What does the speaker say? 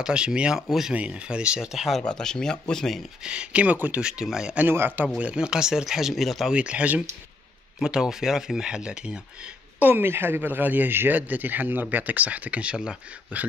1480، هذه السعر تاعها 1480. كما كنتوا شفتوا معايا أنواع الطابولات من قصيرة الحجم إلى طويلة الحجم متوفرة في محلاتنا. أمي الحبيبة الغالية جدتي الحنان، ربي يعطيك صحتك ان شاء الله ويخلي.